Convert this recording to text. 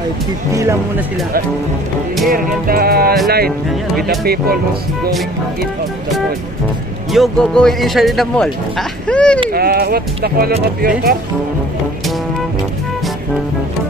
Ay, pipila muna sila. Here in the line with the people who's going in of the mall. You going inside the mall. What's the color of your car?